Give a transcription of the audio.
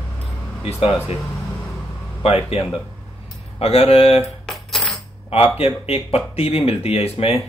इस तरह से पाइप के अंदर। अगर आपके एक पत्ती भी मिलती है इसमें।